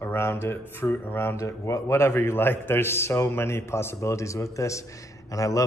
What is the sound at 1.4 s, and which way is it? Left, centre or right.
A man's voice, left.